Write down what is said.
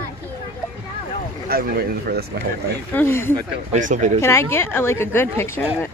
I've been waiting for this my whole life. Are you still videotaping? Can I get a good picture of it?